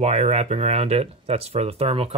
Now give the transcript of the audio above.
Wire wrapping around it. That's for the thermocouple.